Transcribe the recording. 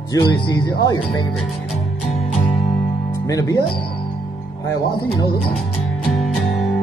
Julius Caesar, all your favorites, you know. Minebea? Hiawatha, you know those ones?